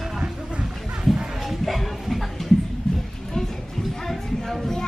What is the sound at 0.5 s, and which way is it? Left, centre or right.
Music, right.